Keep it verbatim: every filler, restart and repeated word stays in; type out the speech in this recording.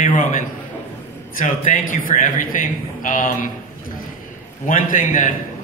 Hey, Roman. So thank you for everything. Um, one thing that